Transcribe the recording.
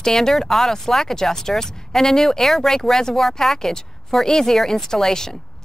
Standard auto slack adjusters and a new Airbrake reservoir package for easier installation.